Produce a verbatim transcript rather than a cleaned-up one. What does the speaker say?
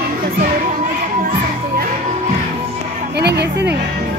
Keseluruhan aja kelas itu ya. Ini guys, ini.